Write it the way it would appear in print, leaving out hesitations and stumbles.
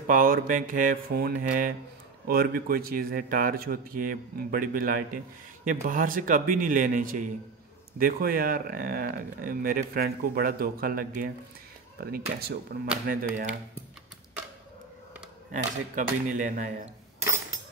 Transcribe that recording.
Power bank है, phone है, और भी कोई चीज़ है, टार्च होती है, बड़ी बड़ी लाइटें, ये बाहर से कभी नहीं लेनी चाहिए। देखो यार, मेरे फ्रेंड को बड़ा धोखा लग गया, पता नहीं कैसे ऊपर मरने दो यार, ऐसे कभी नहीं लेना यार।